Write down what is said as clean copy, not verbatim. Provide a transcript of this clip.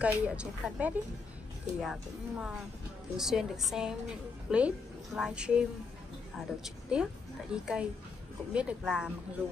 Ở trên fanpage ý, thì cũng thường xuyên được xem những clip livestream được trực tiếp tại DK, cũng biết được là mặc dù.